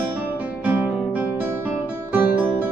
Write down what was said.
(no speech)